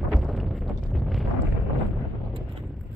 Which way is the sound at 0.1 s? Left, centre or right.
Centre.